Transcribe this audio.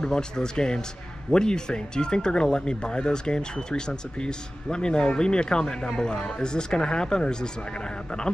A bunch of those games. What do you think? Do you think they're going to let me buy those games for 3 cents a piece? Let me know. Leave me a comment down below. Is this going to happen or is this not going to happen? I'm